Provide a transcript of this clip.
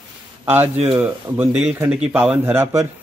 आज बुंदेलखंड की पावन धरा पर।